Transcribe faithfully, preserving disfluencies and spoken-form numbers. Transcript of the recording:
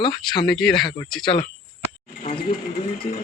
চলো সামনে গিয়ে দেখা করছি, চলো। আজকে পুজো দিতে।